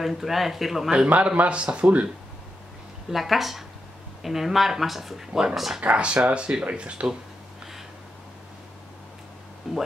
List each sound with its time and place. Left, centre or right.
0.0 s speech: centre
1.0 s speech: right
3.1 s speech: centre
5.8 s speech: right
9.6 s music: centre